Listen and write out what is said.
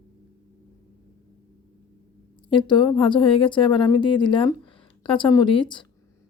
এই তো ভাজা হয়ে গেছে। এবার আমি দিয়ে দিলাম কাঁচামরিচ।